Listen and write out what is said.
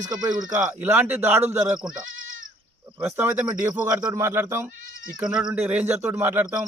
తీసుకుపోయి కూడా ఇలాంటి దాడులు జరగకుండా ప్రస్తుతం అయితే మేము డిఎఫ్ఓ గారితో మాట్లాడతాం, ఇక్కడ ఉన్నటువంటి రేంజర్ తోటి మాట్లాడతాం.